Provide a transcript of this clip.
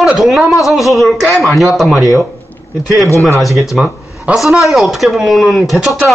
이번에 동남아 선수들 꽤 많이 왔단 말이에요. 뒤에 보면 아시겠지만 아스나위가 어떻게 보면은 개척자.